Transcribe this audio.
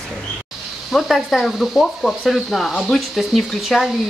Вот так ставим в духовку, абсолютно обычно, то есть не включали.